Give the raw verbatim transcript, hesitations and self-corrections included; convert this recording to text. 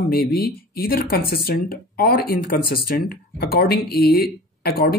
May be either consistent or inconsistent according a according.